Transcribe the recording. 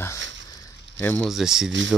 Hemos decidido.